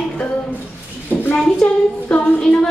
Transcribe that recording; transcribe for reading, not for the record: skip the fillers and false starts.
Many challenges come in our